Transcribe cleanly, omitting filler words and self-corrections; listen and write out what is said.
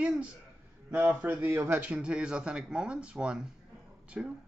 Now for the Ovechkin Toews Authentic Moments. 1, 2.